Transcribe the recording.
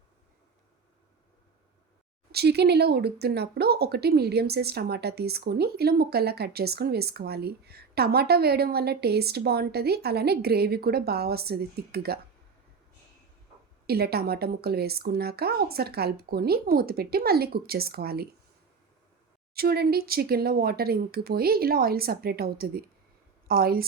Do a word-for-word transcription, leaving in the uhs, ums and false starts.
Chicken ఇలా ఉడుకుతున్నప్పుడు ఒకటి medium size టమాటా తీసుకొని ఇలా ముక్కల్లా కట్ చేసుకొని వేసుకోవాలి. టమాటా వేయడం వల్ల టేస్ట్ బాగుంటుంది, అలానే గ్రేవీ కూడా బాగా వస్తుంది థిక్గా. ఇలా టమాటా ముక్కలు వేసుకున్నాక ఒకసారి కలుపుకొని మూత పెట్టి మళ్ళీ కుక్ చేసుకోవాలి. చూడండి, చికెన్లో వాటర్ ఇంకిపోయి ఇలా ఆయిల్ సపరేట్ అవుతుంది. ఆయిల్.